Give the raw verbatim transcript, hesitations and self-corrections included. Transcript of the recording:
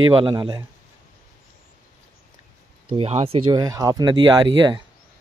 ये वाला नाला है। तो यहाँ से जो है हाफ नदी आ रही है।